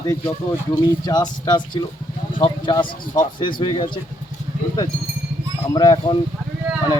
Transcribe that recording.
যত জমি চাষ টাস ছিল সব চাষ সব শেষ হয়ে গেছে, বুঝতে পারছি। আমরা এখন মানে।